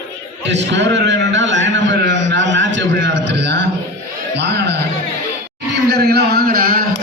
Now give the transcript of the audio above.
Scorer வேணும்டா, line number வேணும்டா, match எப்படி நடத்துறதா? வாங்கடா, டீம்காரங்களாம் வாங்கடா.